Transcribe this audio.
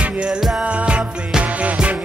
Your loving.